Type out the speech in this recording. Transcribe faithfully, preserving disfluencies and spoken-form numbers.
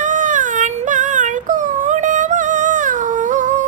அன்பால் கூடவா.